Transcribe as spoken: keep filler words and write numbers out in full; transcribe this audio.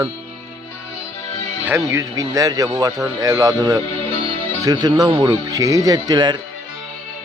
Hem yüz binlerce bu vatan evladını sırtından vurup şehit ettiler.